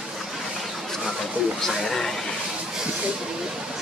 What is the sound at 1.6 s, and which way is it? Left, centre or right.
Speech, centre.